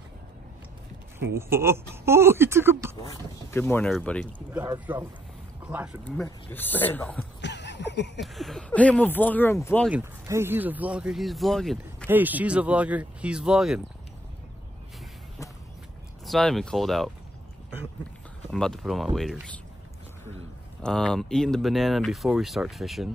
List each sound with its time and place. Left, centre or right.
1.3 s speech: centre
3.0 s speech: centre
4.5 s speech: centre
6.0 s speech: centre
7.4 s a sound: left
8.2 s speech: centre
9.8 s speech: centre
16.3 s speech: centre
18.5 s speech: centre
20.8 s speech: centre